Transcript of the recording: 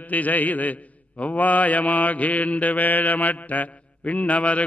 செய்து ஒவ்வாயமாகீண்டு வேழமட்ட விண்ணவர்.